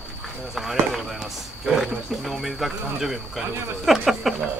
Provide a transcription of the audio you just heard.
皆様ありがとうございます。今日昨日めでたく誕生日を迎えることができました。